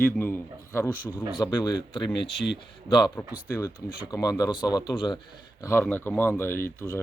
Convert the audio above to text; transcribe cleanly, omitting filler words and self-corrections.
Гідну, хорошу гру, забили три м'ячі. Да, пропустили, тому що команда Росава теж гарна команда і дуже.